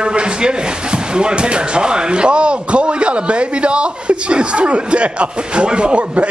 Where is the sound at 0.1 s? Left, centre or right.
Right.